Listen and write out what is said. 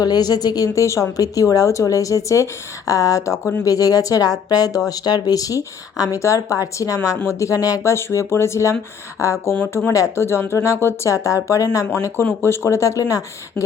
চলে এসেছে কিন্তু এই সম্প্রীতি, ওরাও চলে এসেছে। তখন বেজে গেছে রাত প্রায় 10টার বেশি। আমি তো আর পারছি না, মধ্যিখানে একবার শুয়ে পড়েছিলাম, কোমর টোমর এত যন্ত্রণা করছে। আর তারপরে না অনেকক্ষণ উপোস করে থাকলে না।